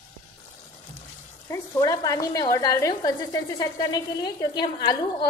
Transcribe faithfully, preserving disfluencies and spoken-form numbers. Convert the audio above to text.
friends, थोड़ा पानी मैं और डाल रही हूँ कंसिस्टेंसी सेट करने के लिए, क्योंकि हम आलू और